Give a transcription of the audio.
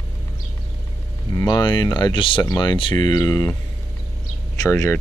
Mine, I just set mine to Charge Air.